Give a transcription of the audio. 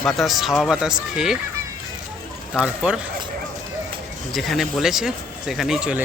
বাতাস, হাওয়া বাতাস খেয়ে তারপর যেখানে বলেছে সেখানেই চলে।